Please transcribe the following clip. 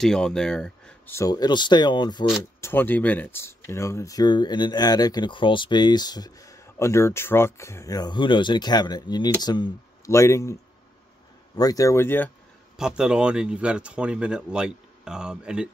on there, so it'll stay on for 20 minutes. You know, if you're in an attic, in a crawl space, under a truck, you know, who knows, in a cabinet, and you need some lighting right there with you, pop that on and you've got a 20-minute light, and it